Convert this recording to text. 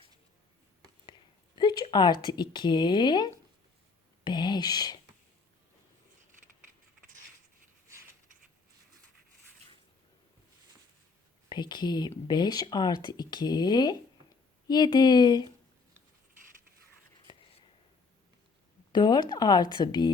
3 artı 2 5. Peki 5 artı 2 7. 4 artı 1.